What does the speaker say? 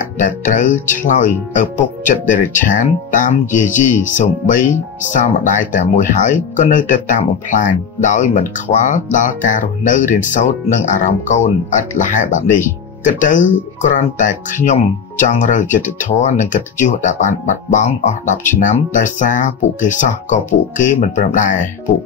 ដែលត្រូវឆ្លើយឪពុកចិត្តតិរច្ឆានតាមយាយីសូម្បីសល់ម្ដាយតែមួយហើយក៏នៅតែតាមបំផ្លាញដោយមិនខ្វល់ដល់ការរស់នៅរៀនសូត្រនិងអារម្មណ៍កូនឥតលហែបែបនេះ។ គិតទៅគ្រាន់តែខ្ញុំចង់រកយុត្តិធម៌និងកិត្តិយសដែលបានបាត់បង់អស់10ឆ្នាំដោយសារពួកគេសោះក៏ពួកគេមិនព្រមដែរ។ ពួក